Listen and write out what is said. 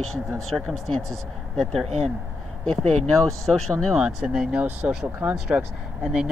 And circumstances that they're in. If they know social nuance and they know social constructs and they